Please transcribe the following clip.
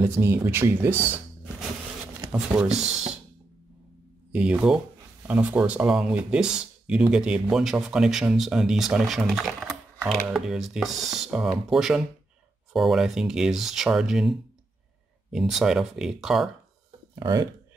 Let me retrieve this. Of course, here you go. And of course, along with this, you do get a bunch of connections, and these connections are, there's this portion for what I think is charging inside of a car. All right.